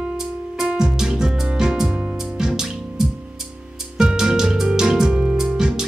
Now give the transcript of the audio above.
(no speech)